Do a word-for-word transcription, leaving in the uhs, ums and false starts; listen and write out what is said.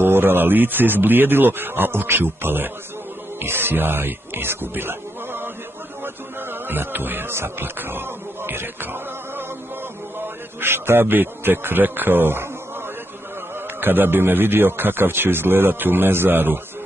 Orala, lice izblijedilo, a oči upale i sjaj izgubile. Na to je zaplakao i rekao: Šta bi tek rekao kada bi me vidio kakav ću izgledati u mezaru?